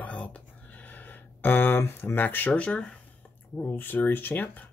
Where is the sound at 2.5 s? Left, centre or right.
Left.